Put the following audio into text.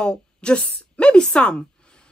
Just maybe some.